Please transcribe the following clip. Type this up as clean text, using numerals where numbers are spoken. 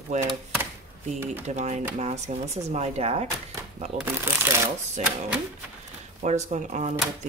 with the Divine Masculine? This is my deck that will be for sale soon. What is going on with the